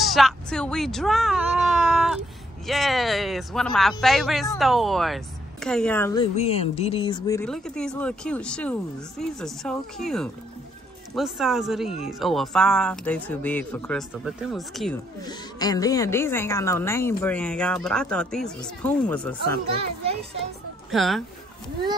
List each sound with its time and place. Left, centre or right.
0.0 s cat: centre
4.0 s a woman's voice: centre
6.3 s a woman's voice: left; by 15.0 s centre
15.2 s a woman's voice: centre
20.9 s a woman's voice: centre